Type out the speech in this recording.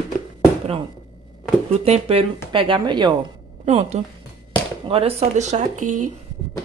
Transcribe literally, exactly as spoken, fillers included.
Pronto. Pro tempero pegar melhor. Pronto. Agora é só deixar aqui.